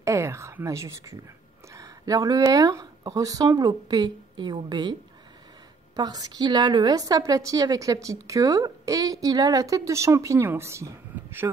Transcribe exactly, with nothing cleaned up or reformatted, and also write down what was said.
R majuscule. Alors le R ressemble au P et au B parce qu'il a le S aplati avec la petite queue et il a la tête de champignon aussi. Je